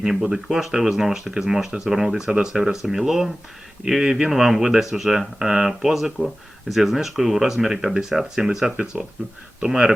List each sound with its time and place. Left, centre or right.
0.0 s speech: centre